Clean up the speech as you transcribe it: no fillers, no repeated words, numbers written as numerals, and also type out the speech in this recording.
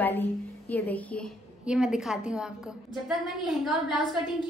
वाली, ये देखिए, ये मैं दिखाती हूँ आपको। जब तक मैंने लहंगा और ब्लाउज कटिंग।